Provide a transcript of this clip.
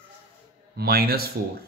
minus 4.